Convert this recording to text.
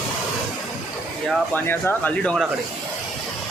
या पाणी असा खाली डोंगराकडे.